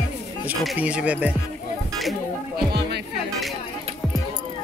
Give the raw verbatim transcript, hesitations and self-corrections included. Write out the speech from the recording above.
As roupinhas de bebê.